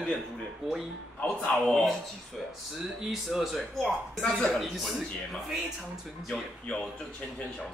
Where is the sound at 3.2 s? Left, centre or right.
Centre.